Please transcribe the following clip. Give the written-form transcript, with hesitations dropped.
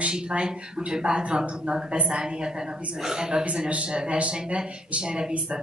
Jogosítványt, úgyhogy bátran tudnak beszállni ebbe a bizonyos versenybe, és erre bíztat.